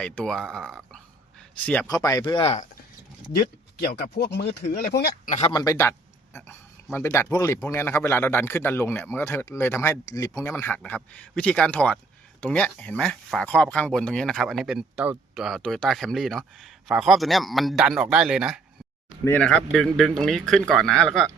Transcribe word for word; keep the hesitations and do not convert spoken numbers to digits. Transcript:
ตัวเอ่อ เสียบเข้าไปเพื่อ ยึดเกี่ยวกับพวกมือถืออะไรพวกเนี้ยนะครับ มันไปดัด มันไปดัดพวกหลิบพวกเนี้ยนะครับ เวลาเราดันขึ้นดันลงเนี่ยมันก็เลยทำให้หลิบพวกเนี้ยมันหักนะครับ วิธีการถอดตรงเนี้ยเห็นไหมฝาครอบข้างบนตรงนี้นะครับ อันนี้เป็นเจ้าโตโยต้าแคมรี่เนาะฝาครอบตัวเนี้ยมันดันออกได้เลยนะ นี่นะครับ ดึงดึงตรงนี้ขึ้นก่อนนะ แล้วก็